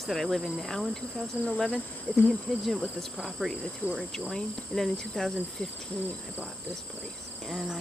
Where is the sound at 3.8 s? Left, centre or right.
Left.